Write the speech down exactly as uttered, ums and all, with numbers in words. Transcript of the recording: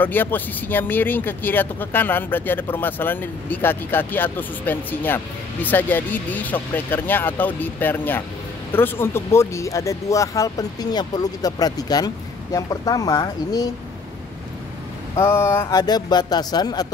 Kalau dia posisinya miring ke kiri atau ke kanan, berarti ada permasalahan di kaki-kaki atau suspensinya. Bisa jadi di shock breakernya atau di pernya. Terus untuk bodi ada dua hal penting yang perlu kita perhatikan. Yang pertama ini uh, ada batasan atau